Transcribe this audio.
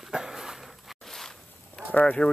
All right, here we